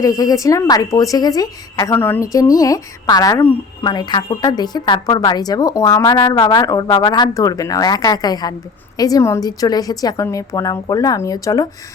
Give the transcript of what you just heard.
রেখে গেছিলাম, বাড়ি পৌঁছে গেছি। এখন অন্নিকে নিয়ে পাড়ার মানে ঠাকুরটা দেখে তারপর বাড়ি যাব। ও আমার আর বাবার, ওর বাবার হাত ধরবে না, ও একা একাই হাঁটবে। এই যে মন্দির চলে এসেছি, এখন মেয়ে প্রণাম করলো, আমিও চলো।